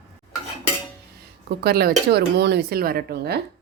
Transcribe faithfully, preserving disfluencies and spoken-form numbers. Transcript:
குக்கரில் வச்சு ஒரு மூணு விசில் வரட்டுங்க.